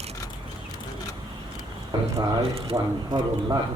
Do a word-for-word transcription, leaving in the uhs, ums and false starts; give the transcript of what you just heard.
คล้ายวันพระบรมราช